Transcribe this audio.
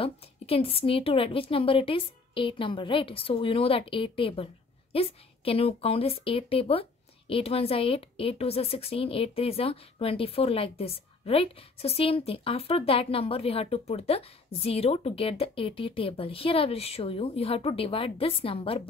You can just need to write which number it is, 8 number, right? So you know that 8 table. Yes, can you count this 8 table? 8 ones are 8, 8 twos are 16, 8 threes are 24, like this, right? So same thing, after that number we have to put the 0 to get the 80 table. Here I will show you, you have to divide this number.